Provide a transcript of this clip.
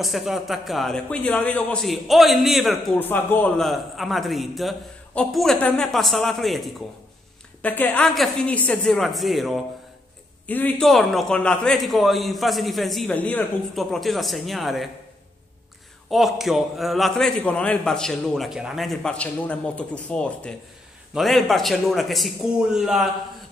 Costretto ad attaccare. Quindi la vedo così: o il Liverpool fa gol a Madrid, oppure per me passa l'Atletico. Perché anche finisse 0-0, il ritorno con l'Atletico in fase difensiva e il Liverpool tutto proteso a segnare. Occhio, l'Atletico non è il Barcellona, chiaramente il Barcellona è molto più forte. Non è il Barcellona che si culla.